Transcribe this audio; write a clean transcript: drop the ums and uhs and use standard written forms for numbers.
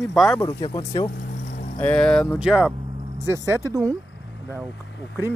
Bárbaro que aconteceu no dia 17/1, né, o crime.